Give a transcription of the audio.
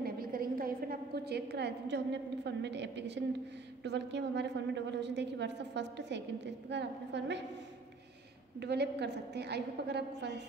Enable करेंगे। तो I friend आपको चेक कराए थे जो हमने अपने फ़ोन में एप्लीकेशन डबल किया, हमारे फ़ोन में डबल हो जाए। देखिए WhatsApp first second, तो इस प्रकार अपने फ़ोन में डबल ऐप कर सकते हैं। I hope अगर आपको।